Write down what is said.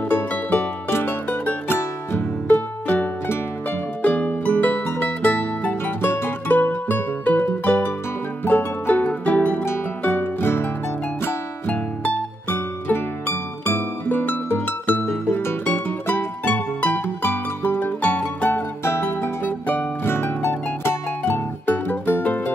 (no speech)